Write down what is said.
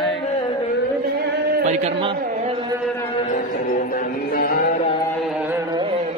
परिक्रमा।